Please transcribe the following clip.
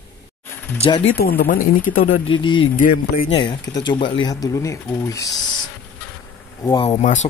Jadi teman-teman, ini kita udah di gameplaynya ya. Kita coba lihat dulu nih. Wis. Wow, masuk.